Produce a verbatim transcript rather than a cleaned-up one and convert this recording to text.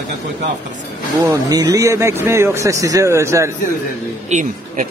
Какое-то авторское. Bu milli yemek mi yoksa size özel? Bize özel bir yemek. İm.